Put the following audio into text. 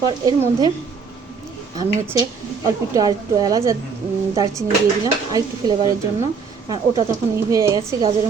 পর এর মধ্যে আমি হচ্ছে অল্প একটু আর একটু এলাচ আর দারচিনি দিয়ে দিলাম আর একটু ফ্লেভারের জন্য, কারণ ওটা তখন হয়ে গেছে গাজরের।